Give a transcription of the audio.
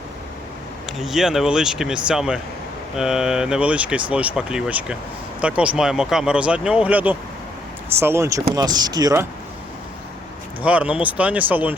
Є невеличкі місцями невеличкий слой шпаклівочки. Також маємо камеру заднього огляду. Салончик у нас шкіра. В гарному стані салончик.